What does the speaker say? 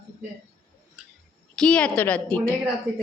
কি এত রাত্রিতে?